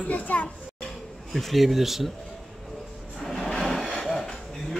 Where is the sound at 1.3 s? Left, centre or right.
Centre.